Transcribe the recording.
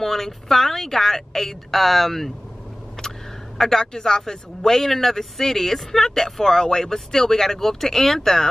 Morning, finally got a doctor's office way in another city. It's not that far away, but still we got to go up to Anthem.